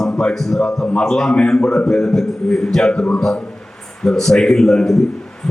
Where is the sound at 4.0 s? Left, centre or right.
Centre.